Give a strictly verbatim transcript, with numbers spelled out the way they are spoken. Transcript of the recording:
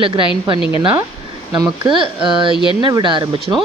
Grind பண்ணிங்கன்னா நமக்கு எண்ணெய் விட ஆரம்பிச்சிடும்.